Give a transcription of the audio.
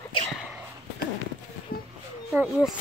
That you.